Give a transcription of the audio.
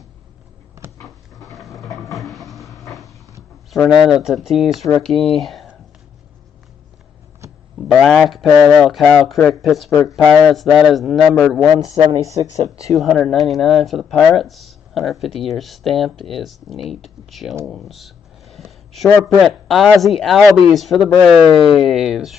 Fernando Tatis, rookie. Black parallel, Kyle Crick, Pittsburgh Pirates. That is numbered 176 of 299 for the Pirates. 150 years stamped is Nate Jones. Short print, Ozzie Albies for the Braves.